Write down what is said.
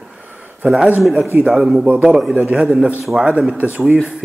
فالعزم الأكيد على المبادرة إلى جهاد النفس وعدم التسويف.